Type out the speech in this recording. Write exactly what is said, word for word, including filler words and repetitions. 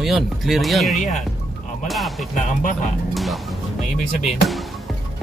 Yan, clear yan. Clear yan. Ah, malapit na ang baha. Wala. Ang ibig sabihin,